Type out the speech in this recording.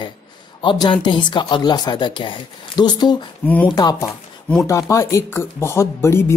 अब जानते हैं इसका अगला फायदा क्या है। दोस्तों, मोटापा एक बहुत बड़ी